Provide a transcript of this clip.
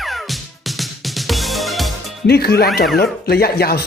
นี่คือลานจอดรถระยะยาว